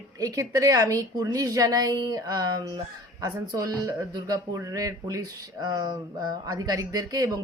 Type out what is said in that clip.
এক্ষেত্রে আমি কুর্নিশ জানাই আসানসোল দুর্গাপুরের পুলিশ আধিকারিকদেরকে এবং।